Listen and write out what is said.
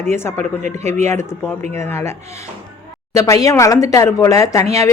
மதிய சாப்பாடு கொஞ்சம் ஹெவியாக எடுத்துப்போம் அப்படிங்கிறதுனால. இந்த பையன் வளர்ந்துட்டாரு போல், தனியாகவே.